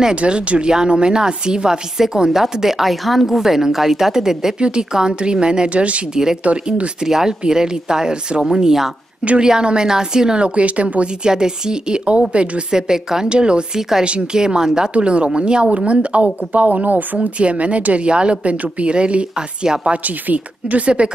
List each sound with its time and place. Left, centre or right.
0.1 s a woman's voice: right; by 4.6 s centre
4.6 s speech: right
5.7 s speech: right
7.0 s a woman's voice: centre; by 11.1 s right
11.2 s speech: centre
12.7 s a woman's voice: centre
13.7 s a woman's voice: centre
14.0 s speech: right
15.0 s speech: right
20.0 s speech: right